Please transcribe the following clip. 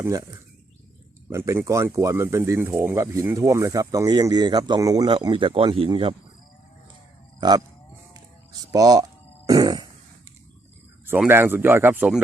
เนี่ย มันเป็นก้อนกรวดมันเป็นดินโถมครับ หินท่วมเลยครับ ตรงนี้ยังดีครับ ตรงนู้นนะมีแต่ก้อนหินครับ ครับ สปอ สมแดงสุดยอดครับสม